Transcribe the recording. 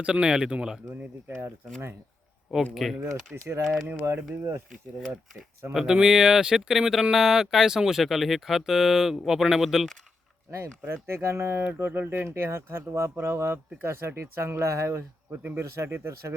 अडचण नाही आली तुम्हाला? दोन्ही बी काही अडचण नाही. ओके. उगवण व्यवस्थिशीर आहे आणि वाढ बी व्यवस्थिशीर वाटते. तर तुम्ही शेतकरी मित्रांना काय सांगू शकाल हे खत वापरण्याबद्दल? नाही, प्रत्येकानं टोटल 20 हा खत वापरावा, पिकासाठी चांगला आहे, कोथिंबीरसाठी तर सगळे.